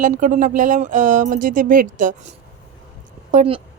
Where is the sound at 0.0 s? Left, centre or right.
Right.